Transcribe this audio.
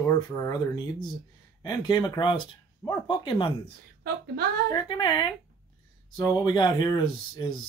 Store for our other needs and came across more Pokemons. Pokemon! Pokemon! So what we got here is